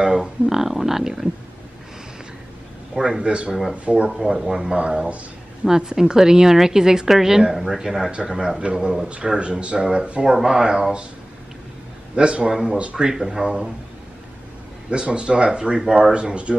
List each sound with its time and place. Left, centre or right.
0.0 s speech: centre
2.9 s speech: centre
4.1 s speech: centre
4.6 s speech: centre
5.7 s speech: centre
8.1 s speech: centre
12.2 s speech: centre
13.1 s speech: centre
14.9 s speech: right